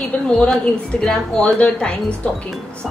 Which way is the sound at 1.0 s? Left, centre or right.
Centre.